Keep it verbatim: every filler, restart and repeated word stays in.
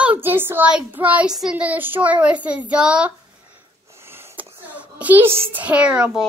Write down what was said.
Dislike Bryson the Destroyer with the. He's terrible.